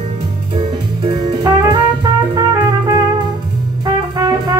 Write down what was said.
(no speech)